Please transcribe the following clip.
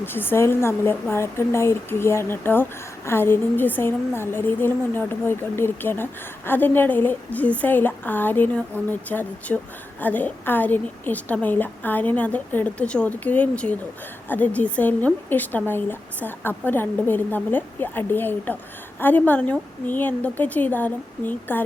ജിസേലും തമ്മിൽ വഴക്കുണ്ടായിരിക്കുകയാണ് കേട്ടോ. ആര്യനും ജിസേലും നല്ല രീതിയിൽ മുന്നോട്ട് പോയിക്കൊണ്ടിരിക്കുകയാണ്. അതിന്റെ ഇടയിൽ ജിസേൽ ആര്യനെ ഒന്ന് ചതിച്ചു. അത് ആര്യന് ഇഷ്ടമായില്ല. ആര്യൻ അത് എടുത്തു ചോദിക്കുകയും ചെയ്തു. അത് ജിസൈലിനും ഇഷ്ടമായില്ല. അപ്പോൾ രണ്ടുപേരും തമ്മിൽ അടിയായിട്ടോ. ആര്യൻ പറഞ്ഞു, നീ എന്തൊക്കെ ചെയ്താലും നീ